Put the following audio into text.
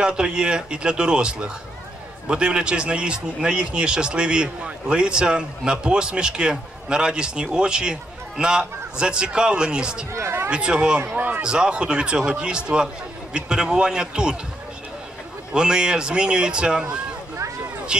Свято є і для дорослих, бо, дивлячись на їхні щасливі лиця, на посмішки, на радісні очі, на зацікавленість від цього заходу, від цього дійства, від перебування тут, вони змінюються. Ті,